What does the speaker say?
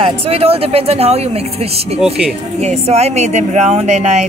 So it all depends on how you make the shape. Okay. Yes, so I made them round and I